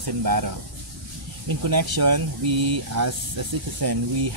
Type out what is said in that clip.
In battle. In connection, we as a citizen, we